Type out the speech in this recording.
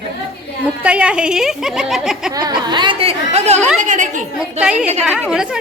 मुक्ताई आहे ही. मुक्ताई हा, म्हणूनच.